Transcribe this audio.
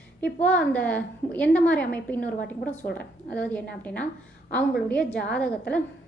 இப்போது அந்த எந்த மாதிரி அமைப்பு இன்னொரு வாட்டி கூட சொல்கிறேன். அதாவது என்ன அப்படின்னா, அவங்களுடைய ஜாதகத்தில்